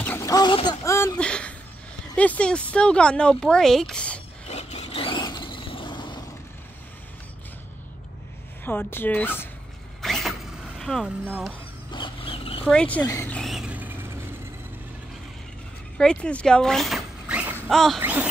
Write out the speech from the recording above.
Oh, what the? This thing's still got no brakes. Oh, jeez. Oh, no. Creighton's going. Oh.